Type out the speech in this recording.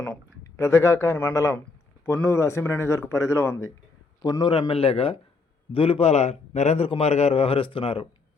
పెదకాకాని మండలం పొన్నూరు అసెంబ్లీ నియోజకవర్గ పరిధిలో ఉంది. పొన్నూరు ఎమ్మెల్యేగా ధూళిపాల నరేంద్ర కుమార్ గారు వ్యవహరిస్తున్నారు.